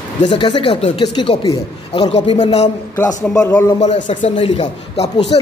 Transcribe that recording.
जैसे कैसे कहते हैं किसकी कॉपी है, अगर कॉपी में नाम, class number, roll number, section नहीं लिखा तो आप उसे।